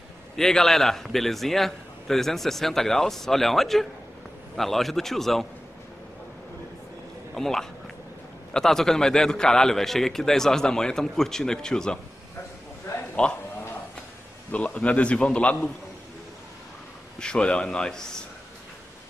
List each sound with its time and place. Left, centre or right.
0.4 s a man's voice: centre
7.3 s a man's voice: centre
12.9 s a sound: left
14.5 s a man's voice: centre
17.2 s a man's voice: centre